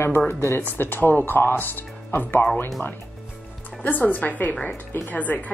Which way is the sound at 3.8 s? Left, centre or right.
Left.